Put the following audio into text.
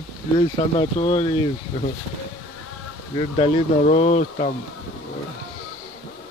Весь санаторий, всё. Долина роз там.